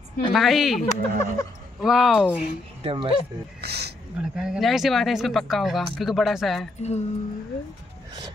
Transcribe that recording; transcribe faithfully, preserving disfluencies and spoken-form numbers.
भाई वाओ, एकदम मस्त है। जाहिर सी बात है इसमें पक्का होगा क्योंकि बड़ा सा है।